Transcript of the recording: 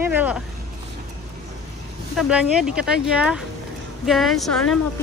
Belok. Kita belanja dikit aja, guys, soalnya mau.